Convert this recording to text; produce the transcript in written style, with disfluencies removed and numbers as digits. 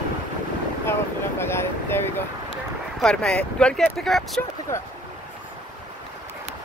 I don't know if I got it. There we go. Part of my head. You want to pick her up? Sure, pick her up.